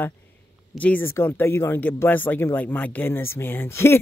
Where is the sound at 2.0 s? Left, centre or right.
Left.